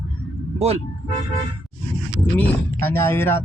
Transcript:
बोल. मी आणि आविरा.